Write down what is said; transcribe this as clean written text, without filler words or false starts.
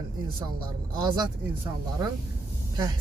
İnsanların, azad insanların.